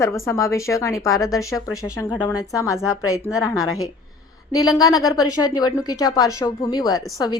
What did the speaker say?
सर्वसमावेशक आणि पारदर्शक प्रशासन घडवण्याचा माझा प्रयत्न राहणार आहे. निलंगा नगरपरिषद निवडणुकीच्या पार्श्वभूमीवर.